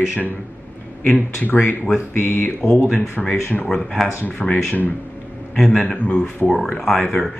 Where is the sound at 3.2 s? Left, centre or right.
Centre.